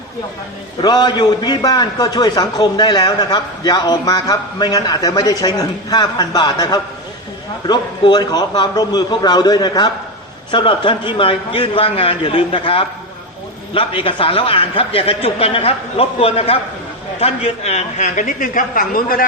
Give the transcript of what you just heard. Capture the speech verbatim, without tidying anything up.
รออยู่ที่บ้านก็ช่วยสังคมได้แล้วนะครับ อย่าออกมาครับ ไม่งั้นอาจจะไม่ได้ใช้เงิน ห้าพัน บาทนะครับ รบกวนขอความร่วมมือพวกเราด้วยนะครับสำหรับท่านที่มายื่นว่างงานอย่าลืมนะครับ รับเอกสารแล้วอ่านครับ อย่ากระจุกกันนะครับ รบกวนนะครับ ท่านยืนอ่านห่างกันนิดนึงครับ ฝั่งนู้นก็ได้